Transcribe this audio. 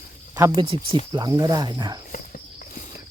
ทำเป็นสิบสิบหลังก็ได้นะ